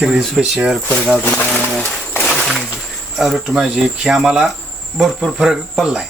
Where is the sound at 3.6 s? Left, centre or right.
Centre.